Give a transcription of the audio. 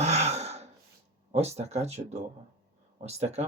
Ось така чудова. Ось така.